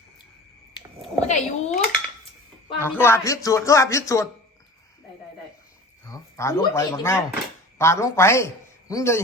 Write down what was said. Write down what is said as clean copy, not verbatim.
อุ้ยได้อยู่ ว่า เอาคือว่าผิดสูตรคือว่าผิดสูตร ได้ได้ได้ เอาปาดลงไปบักนาวปาดลงไปมึงจะ